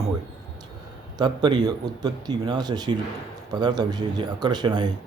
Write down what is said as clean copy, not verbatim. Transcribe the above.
होय. तात्पर्य, उत्पत्ती विनाशशील पदार्थाविषयी जे आकर्षण आहे.